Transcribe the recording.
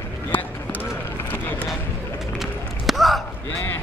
Yeah. Go, Jack. Yeah.